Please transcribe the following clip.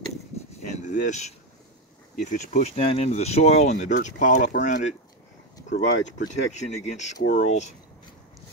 And this, if it's pushed down into the soil and the dirt's piled up around it, provides protection against squirrels.